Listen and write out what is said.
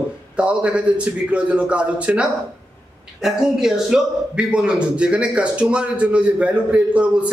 তাও দেখা যাচ্ছে বিক্রয়ের জন্য কাজ হচ্ছে না। এখন কি আসলো? বিপণন যুগ, যেখানে কাস্টমারের জন্য যে ভ্যালু ক্রিয়েট করা বলছে।